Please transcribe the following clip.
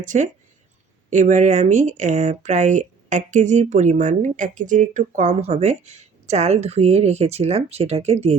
এবারে আমি প্রায় 1 কেজির পরিমাণ, 1 কেজির একটু কম হবে, চাল ধুয়ে রেখেছিলাম, সেটাকে দিয়ে।